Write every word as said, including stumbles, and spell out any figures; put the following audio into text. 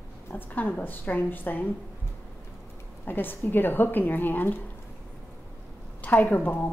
That's kind of a strange thing. I guess if you get a hook in your hand. Tiger Balm.